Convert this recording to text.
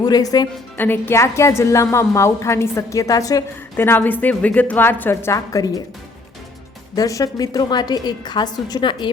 રહેશે અને કયા કયા જિલ્લામાં માવઠાની શક્યતા છે તેના વિશે વિગતવાર ચર્ચા કરીએ. દર્શક મિત્રો માટે એક ખાસ સૂચના એ.